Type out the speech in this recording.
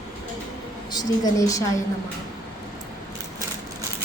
श्री गणेशाय नमः.